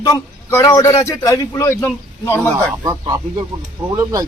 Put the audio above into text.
একদম কড়া অর্ডার আছে, ট্রাফিক ফ্লো একদম নর্মাল থাকবে। আপনার ট্রাফিকের কোনো প্রবলেম নাই।